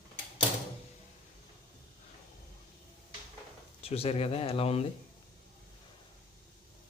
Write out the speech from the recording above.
చూసారు కదా ఎలా ఉంది.